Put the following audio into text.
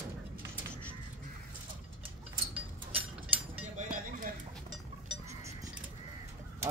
बाहर आ जाएंगी सारी।